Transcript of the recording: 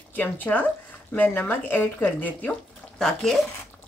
चमचा मैं नमक ऐड कर देती हूँ ताकि।